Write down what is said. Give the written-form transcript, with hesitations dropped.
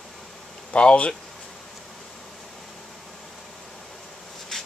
Pause it.